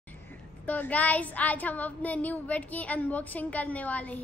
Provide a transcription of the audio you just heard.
तो गाइस आज हम अपने न्यू बेड की अनबॉक्सिंग करने वाले हैं।